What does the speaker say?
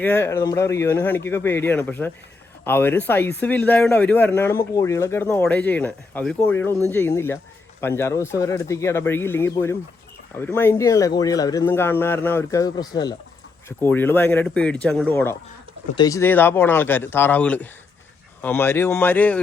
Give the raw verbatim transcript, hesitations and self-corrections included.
നമ്മുടെ റിയോനും ഹണിക്കൊക്കെ പേടിയാണ്. പക്ഷെ അവർ സൈസ് വലുതായതുകൊണ്ട് അവർ വരണാണുമ്പോൾ കോഴികളൊക്കെ കിടന്ന് ഓടേ ചെയ്യണേ. അവർ കോഴികളൊന്നും ചെയ്യുന്നില്ല. അഞ്ചാറ് ദിവസം അവരുടെ അടുത്തേക്ക് ഇടപഴകിയില്ലെങ്കിൽ പോലും അവർ മൈൻഡ് ചെയ്യണല്ലേ കോഴികൾ. അവരൊന്നും കാണുന്ന കാരണം അവർക്കത് പ്രശ്നമല്ല. പക്ഷെ കോഴികൾ ഭയങ്കരമായിട്ട് പേടിച്ച് അങ്ങോട്ട് ഓടാം. പ്രത്യേകിച്ച് ഇതേ ഇതാ പോണ ആൾക്കാർ, താറാവുകൾ. അവന്മാർ ഇവന്മാർ.